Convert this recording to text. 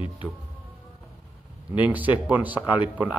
Hidup. Ningsih pun sekalipun.